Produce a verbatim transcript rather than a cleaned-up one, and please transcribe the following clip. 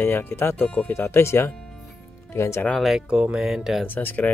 Kita Toko Vita Toys ya, dengan cara like, komen, dan subscribe.